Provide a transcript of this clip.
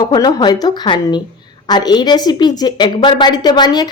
কখনো হয়তো খাননি। আর এই রেসিপি যে একবার বাড়িতে বানিয়ে